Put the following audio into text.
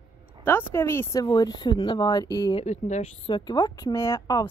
Da skal jeg vise hvor funnet var i utendørssøket vårt med.